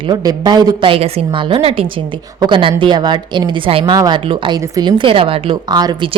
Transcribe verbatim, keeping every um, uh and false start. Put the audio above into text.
డెబ్బై ఐదుకు పైగా సినిమాల్లో నటించింది. ఒక నంది అవార్డు, ఎనిమిది సైమా అవార్డులు, ఐదు ఫిలింఫేర్ అవార్డులు, ఆరు విజయ్.